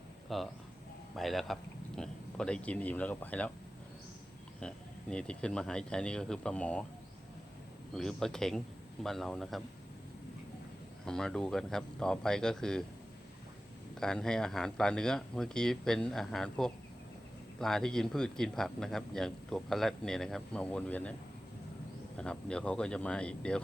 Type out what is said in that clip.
ก็ ไปแล้วครับ พอได้กินอิ่มแล้วก็ไปแล้ว นี่ที่ขึ้นมาหายใจนี่ก็คือปลาหมอ หรือปลาเข็งบ้านเรานะครับ มาดูกันครับ ต่อไปก็คือ การให้อาหารปลาเนื้อ เมื่อกี้เป็นอาหารพวก ปลาที่กินพืชกินผักนะครับ อย่างตัวปลาแรดเนี่ยนะครับ มาวนเวียนเนี่ย นะครับ เดี๋ยวเขาก็จะมาอีกเดี๋ยว